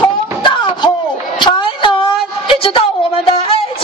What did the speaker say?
从大埔、台南一直到我们的。